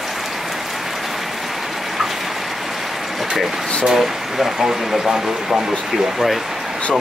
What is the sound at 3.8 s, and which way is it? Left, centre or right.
Speech, centre.